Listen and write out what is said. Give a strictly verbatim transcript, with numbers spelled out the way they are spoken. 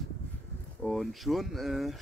Und schon äh,